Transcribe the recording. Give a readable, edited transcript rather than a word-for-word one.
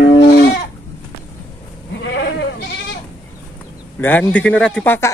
Lah ndi kene ora dipakak.